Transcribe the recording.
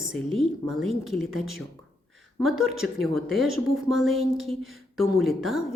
Селі маленький літачок. Моторчик в нього теж був маленький, тому літав.